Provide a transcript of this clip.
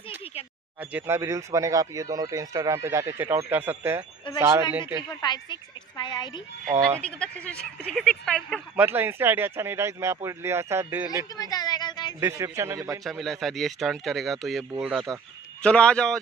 ठीक है। आज जितना भी रील्स बनेगा आप ये दोनों पे इंस्टाग्राम पे जाके चेकआउट कर सकते हैं, सारा link 3 4 5 6 it's my ID और Aditi Gupta 3652। मतलब इंस्टा आईडी अच्छा नहीं रहा, मैं आपको अच्छा लिंक मिल जाएगा डिस्क्रिप्शन में। बच्चा मिला है, शायद ये स्टंट करेगा तो ये बोल रहा था। चलो आ जाओ।